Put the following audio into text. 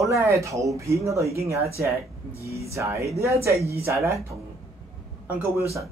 咧圖片嗰度已經有一隻耳仔，呢一隻耳仔咧同 Uncle Wilson。